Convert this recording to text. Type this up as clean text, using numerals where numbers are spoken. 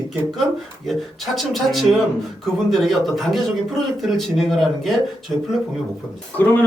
있게끔 이게 차츰차츰 그분들에게 어떤 단계적인 프로젝트를 진행을 하는 게 저희 플랫폼의 목표입니다. 그러면.